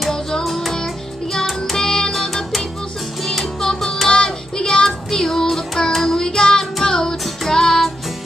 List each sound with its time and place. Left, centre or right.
0.4 s music: centre